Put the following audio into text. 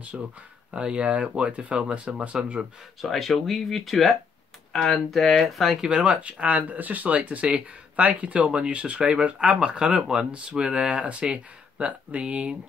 So I wanted to film this in my son's room. So I shall leave you to it, and thank you very much. And I'd just like to say thank you to all my new subscribers and my current ones, where I say that the